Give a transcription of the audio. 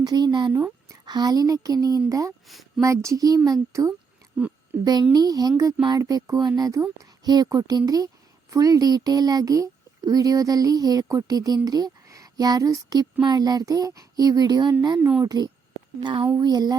ರೀ. ನಾನು ಹಾಲಿನ ಕೆನೆಯಿಂದ ಮಜ್ಜಿಗೆ ಮತ್ತು ಬೆಣ್ಣೆ ಹೆಂಗೆ ಮಾಡಬೇಕು ಅನ್ನೋದು ಹೇಳ್ಕೊಟ್ಟಿನಿ ರೀ. ಫುಲ್ ಡೀಟೇಲಾಗಿ ವಿಡಿಯೋದಲ್ಲಿ ಹೇಳ್ಕೊಟ್ಟಿದ್ದೀನಿ ರೀ. ಯಾರೂ ಸ್ಕಿಪ್ ಮಾಡಲಾರ್ದೆ ಈ ವಿಡಿಯೋನ ನೋಡಿರಿ. ನಾವು ಎಲ್ಲ.